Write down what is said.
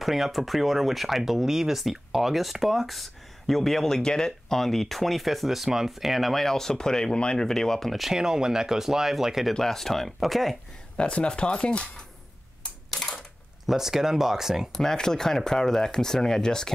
putting up for pre-order, which I believe is the August box, you'll be able to get it on the 25th of this month, and I might also put a reminder video up on the channel when that goes live like I did last time. Okay, that's enough talking. Let's get unboxing. I'm actually kind of proud of that considering I just came